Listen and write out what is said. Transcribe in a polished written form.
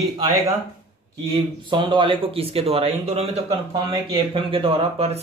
आएगा कि साउंड वाले को किसके द्वारा, इन दोनों में तो कंफर्म है कि एफएम के द्वारा, पर।